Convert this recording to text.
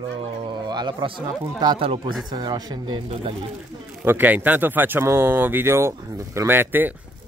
Alla prossima puntata lo posizionerò scendendo da lì. Ok, intanto facciamo video che lo mette.